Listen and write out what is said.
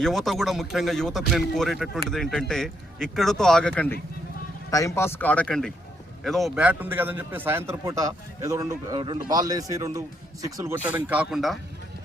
యువత కూడా, ముఖ్యంగా యువతకు నేను కోరేటటువంటిది ఏంటంటే, ఇక్కడితో ఆగకండి, టైంపాస్కి ఆడకండి. ఏదో బ్యాట్ ఉంది కదని చెప్పి సాయంత్రం పూట ఏదో రెండు బాల్ వేసి రెండు సిక్స్లు కొట్టడం కాకుండా.